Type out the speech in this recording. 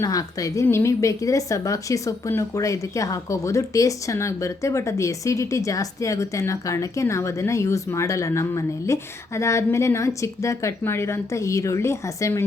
ಹಾಕ್ತಾಯಿದ್ದೀವಿ. ನಿಮಗೆ ಬೇಕಿದ್ರೆ ಸಬಾಕ್ಷಿ ಸೊಪ್ಪನ್ನು ಕೂಡ ಇದಕ್ಕೆ ಹಾಕೋಬೋದು, ಟೇಸ್ಟ್ ಚೆನ್ನಾಗಿ ಬರುತ್ತೆ. ಬಟ್ ಅದು ಎಸಿಡಿಟಿ ಜಾಸ್ತಿ ಆಗುತ್ತೆ ಅನ್ನೋ ಕಾರಣಕ್ಕೆ ನಾವು ಅದನ್ನು ಯೂಸ್ ಮಾಡಲ್ಲ ನಮ್ಮ ಮನೆಯಲ್ಲಿ. ಅದಾದಮೇಲೆ ನಾನು ಚಿಕ್ಕದಾಗಿ ಕಟ್ ಮಾಡಿರೋಂಥ ಈರುಳ್ಳಿ, ಹಸಿಮೆಣಸು.